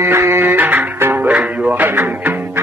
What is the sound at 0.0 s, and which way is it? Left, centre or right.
Music, right.